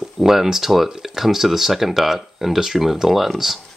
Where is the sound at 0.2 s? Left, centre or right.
Centre.